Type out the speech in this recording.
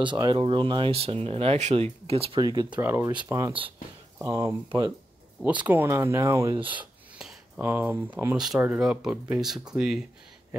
Idle real nice, and it actually gets pretty good throttle response. But what's going on now is I'm going to start it up, but basically